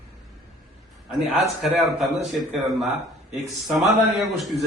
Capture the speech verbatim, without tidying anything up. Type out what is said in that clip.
आणि आज खऱ्या अर्थानं शेतकऱ्यांना एक समाधान या गोष्टीचं.